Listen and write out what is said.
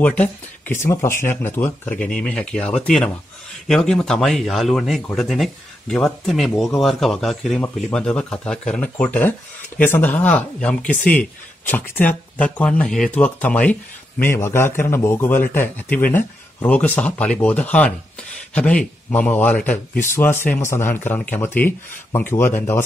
කිසිම ප්‍රශ්නයක් නැතුව කරගැනීමේ හැකියාව තියෙනවා. ඒ වගේම තමයි යාළුවනේ, ගොඩ දෙනෙක් ගෙවත්තේ මේ භෝග වර්ග වගා කිරීම පිළිබඳව කතා කරනකොට ඒ සඳහා යම්කිසි චකිතයක් දක්වන්න හේතුවක් තමයි මේ වගා කරන භෝගවලට ඇතිවෙන රෝග සහ පලිබෝධ හානි. හැබැයි මම ඔයාලට විශ්වාසයෙන්ම සඳහන් කරන්න කැමතියි, මං කිව්වා දැන් දවස්